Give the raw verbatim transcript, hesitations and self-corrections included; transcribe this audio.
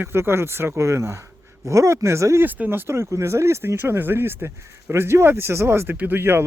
Як то кажуть, сраковина. В город не залізти, на стройку не залізти, нічого не залізти. Роздіватися, залазити під одіяло.